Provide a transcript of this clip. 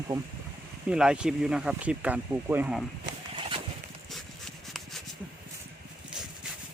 ผม มีหลายคลิปอยู่นะครับ คลิปการปลูกกล้วยหอม